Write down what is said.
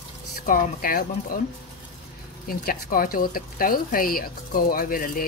ស្ករមួយកែវបងប្អូនយើងចាក់ស្ករចូលទឹកទៅហើយកូរឲ្យវារលាយ។